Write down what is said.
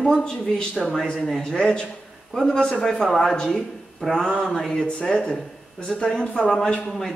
Do ponto de vista mais energético, quando você vai falar de prana e etc., você está indo falar mais por uma